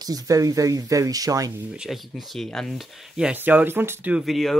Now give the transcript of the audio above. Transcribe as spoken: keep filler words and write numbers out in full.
This is very, very, very shiny, which as you can see. And yeah, so I just wanted to do a video.